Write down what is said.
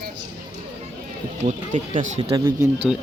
প্রত্যেকটা সেটআপই কিন্তু।